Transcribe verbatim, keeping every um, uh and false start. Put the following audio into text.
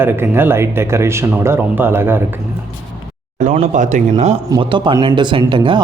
இருக்குங்க. லைட் டெக்கரேஷனோட ரொம்ப அழகாக இருக்குங்க. நிலம்னு பார்த்தீங்கன்னா மொத்தம் பன்னெண்டு சென்ட்டுங்க.